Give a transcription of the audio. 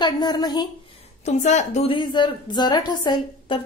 काढणार नाही. तुमचा दुधी जर जरठ असेल तर.